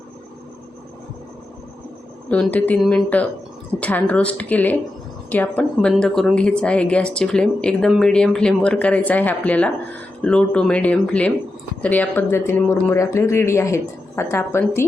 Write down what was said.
2 ते 3 मिनटं छान रोस्ट केले की आपण बंद करून घ्यायचं आहे. गॅसची फ्लेम एकदम मीडियम फ्लेमवर करायचं आहे आपल्याला, low to medium flame. तर या पद्धतीने मुरमुरे आपले रेडी आहेत. आता आपण ती